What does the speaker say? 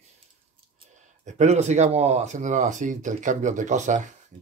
Espero que sigamos haciéndonos así intercambios de cosas.